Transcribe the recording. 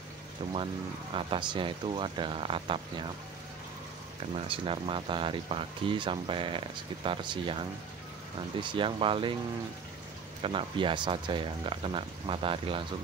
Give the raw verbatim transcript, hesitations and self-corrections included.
Cuman atasnya itu ada atapnya, kena sinar matahari pagi sampai sekitar siang. Nanti siang paling kena biasa aja ya, nggak kena matahari langsung.